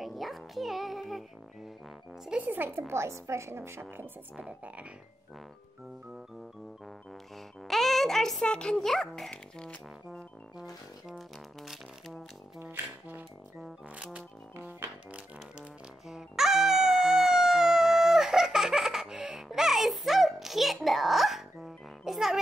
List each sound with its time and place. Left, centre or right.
0.0 s music: centre
2.3 s speech: right
2.9 s a woman's voice: right
4.4 s speech: right
7.6 s music: centre
8.4 s a child's voice: centre
9.3 s a child's voice: centre
11.1 s music: centre
14.8 s music: right
16.1 s a sound: centre